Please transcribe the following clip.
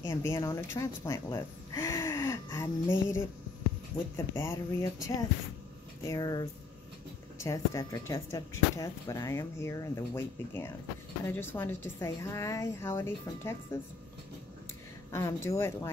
And being on a transplant list. I made it with the battery of tests. There's test after test after test, but I am here and the wait begins. And I just wanted to say hi, howdy from Texas. Do it like.